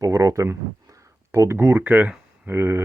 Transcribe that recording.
powrotem pod górkę.